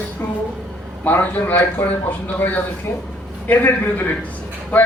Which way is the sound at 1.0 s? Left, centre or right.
Left.